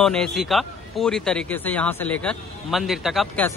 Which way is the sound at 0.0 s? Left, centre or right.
Centre.